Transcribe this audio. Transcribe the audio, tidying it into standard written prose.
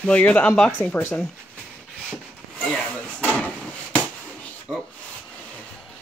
Well, you're the unboxing person. Yeah, let's see. Oh.